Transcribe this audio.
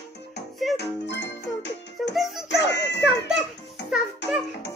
Сувтай, сувтай, сувтай, сувтай.